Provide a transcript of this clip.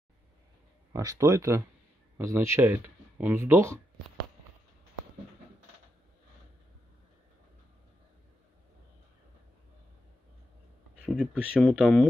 А что это означает? Он сдох? Судя по всему, там